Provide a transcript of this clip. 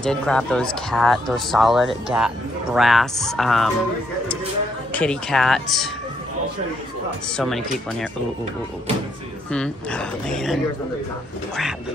Did grab those solid brass kitty cat. So many people in here. Ooh, ooh, ooh, ooh, ooh. Oh, man. Crap.